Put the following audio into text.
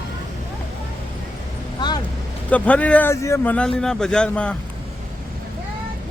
તો ફરી રહ્યા છીએ મનાલીના બજારમાં.